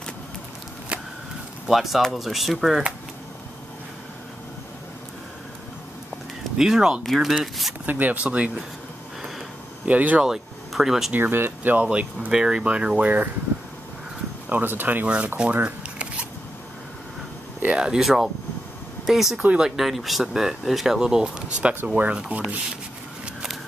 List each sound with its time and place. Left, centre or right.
1.7 s speech: centre
6.6 s speech: centre
7.8 s speech: right
9.8 s speech: right
10.2 s speech: centre
11.1 s speech: right
12.3 s speech: centre
14.5 s speech: right
15.3 s shuffling cards: centre
17.7 s speech: centre
19.3 s speech: right
19.6 s speech: centre; by 22.4 s right